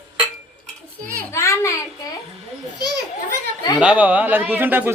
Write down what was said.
రా బావా, లేదా కూర్చుంటే.